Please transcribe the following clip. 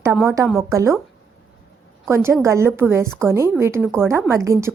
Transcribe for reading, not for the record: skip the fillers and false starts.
Tomato ముక్కలు, కొంచెం గల్లుప్పు వేసుకొని వీటిని కూడా మగ్గించు.